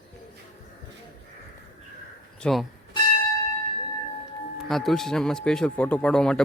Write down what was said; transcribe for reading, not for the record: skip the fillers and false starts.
જો, આ તુલસીશ્યામમાં special photo પાડવા માટે.